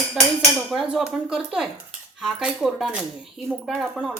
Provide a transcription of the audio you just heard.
डाळीचा ढोकळा जो आपण करतोय हा काही कोरडा नाही आहे. ही मूगडाळ आपण.